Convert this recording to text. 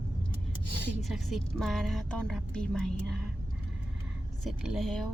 สิ่งศักดิ์สิทธิ์มานะคะ ต้อนรับปีใหม่นะคะ เสร็จแล้ว